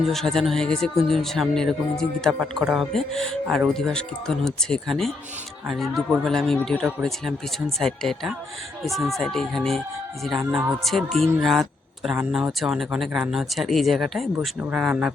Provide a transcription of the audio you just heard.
কুঞ্জ সাজানো হয়ে গেছে। কুঞ্জের সামনে এরকম যে গীতা পাঠ করা হবে আর অধিবাস কীর্তন হচ্ছে এখানে। আর দুপুরবেলা আমি ভিডিওটা করেছিলাম পিছন সাইডটা, এটা পিছন সাইডে এখানে এই যে রান্না হচ্ছে, দিন রাত রান্না হচ্ছে, অনেক অনেক রান্না হচ্ছে। আর এই জায়গাটায় বৈষ্ণবরা রান্না।